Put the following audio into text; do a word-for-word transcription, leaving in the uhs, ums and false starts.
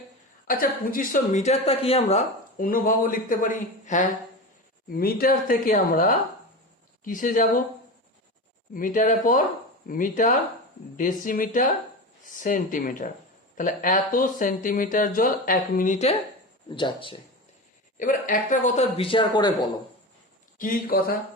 আচ্ছা, পঁচিশশো মিটারটা কি আমরা অন্যভাবেও লিখতে পারি? হ্যাঁ, মিটার থেকে আমরা কিসে যাব? মিটারের পর metre, decimetre, centimetre. তাহলে এত সেন্টিমিটার জল এক মিনিটে যাচ্ছে। এবার একটা কথা বিচার করে বলো, কি কথা?